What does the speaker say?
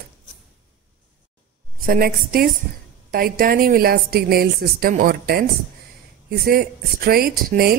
So next is titanium elastic nail system or TENS. Is a straight nail.